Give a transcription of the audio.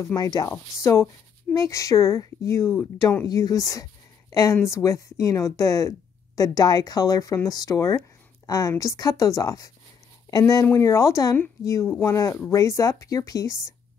Midelle. So make sure you don't use ends with, you know, the dye color from the store. Just cut those off. And then when you're all done, you want to raise up your piece.